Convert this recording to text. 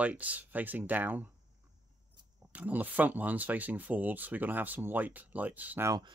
Lights facing down, and on the front ones facing forwards, we're going to have some white lights. Now,